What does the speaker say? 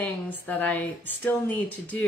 Things that I still need to do.